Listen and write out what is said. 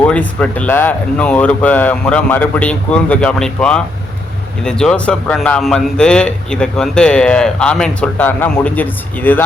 ஹோலி ஸ்பிரிட்டில் இன்னும் ஒரு முறை மறுபடியும் கூர்ந்து கவனிப்போம். இது ஜோசப் பிரன்ஹாம் வந்து இதுக்கு வந்து ஆமேன்னு சொல்லிட்டாருன்னா முடிஞ்சிருச்சு. இதுதான்.